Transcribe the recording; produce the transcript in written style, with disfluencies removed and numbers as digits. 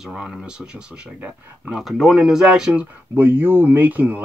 around him and such and such like that. I'm not condoning his actions, but you making